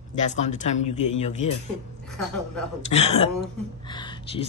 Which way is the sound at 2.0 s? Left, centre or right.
Centre.